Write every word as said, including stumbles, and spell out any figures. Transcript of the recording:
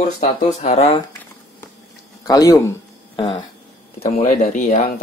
Status hara kalium. Nah, kita mulai dari yang